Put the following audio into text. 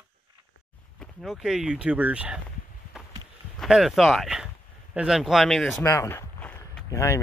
Okay, YouTubers, had a thought as I'm climbing this mountain behind me.